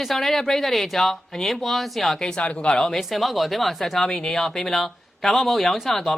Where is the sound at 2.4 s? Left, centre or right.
Left.